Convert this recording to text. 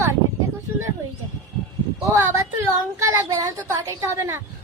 তরকারিটা খুব সুন্দর হয়ে যাবে। ও আবার তো লঙ্কা লাগবে, নাহলে তো তরকারিটা হবে না।